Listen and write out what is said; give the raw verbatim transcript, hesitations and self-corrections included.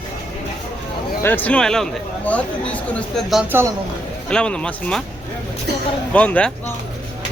Brother, cinema ఎలా ఉంది? వార్త తీసుకుని వస్తే దంచాలని ఉంది. ఎలా ఉందమ్మా సినిమా? బాగుందా?